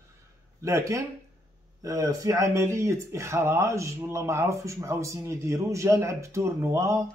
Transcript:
لكن في عملية إحراج والله ما عرف واش محوسين يديروا، جا لعب tournoi.